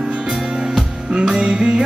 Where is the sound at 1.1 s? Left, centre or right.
Right.